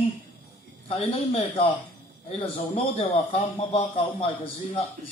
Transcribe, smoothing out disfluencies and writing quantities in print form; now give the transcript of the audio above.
Kha ei nei mek a, ei la zo naw deu a kha hmabaka umhai kha zinga.